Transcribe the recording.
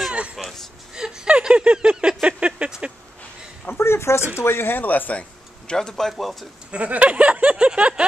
Short bus. I'm pretty impressed with the way you handle that thing. You drive the bike well, too.